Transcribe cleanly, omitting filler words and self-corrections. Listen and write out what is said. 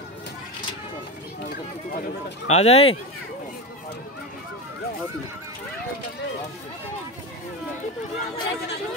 आ जाए।